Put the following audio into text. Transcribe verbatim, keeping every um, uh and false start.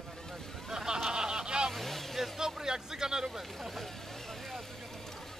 Jest dobry jak zyga na rowerze.